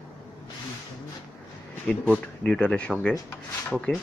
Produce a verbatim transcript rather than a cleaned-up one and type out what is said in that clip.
Input নিউট্রালের সঙ্গে। ওকে।